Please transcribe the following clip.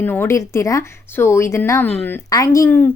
ನೋಡಿರ್ತೀರ. ಸೊ ಇದನ್ನು ಹ್ಯಾಂಗಿಂಗ್.